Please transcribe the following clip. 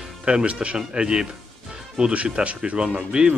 Természetesen egyéb módosítások is vannak.